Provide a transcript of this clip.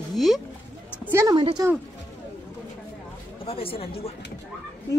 Ii. Syana mwenda kyaũ? Baba, syana ndiwa.